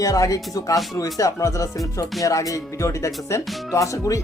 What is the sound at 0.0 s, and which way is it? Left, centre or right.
Speech, left.